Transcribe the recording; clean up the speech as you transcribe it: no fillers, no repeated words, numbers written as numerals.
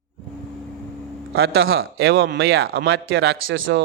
અતઃ એવં મયા અમાત્ય રાક્ષસો.